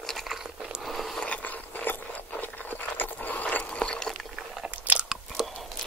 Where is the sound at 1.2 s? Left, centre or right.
Left.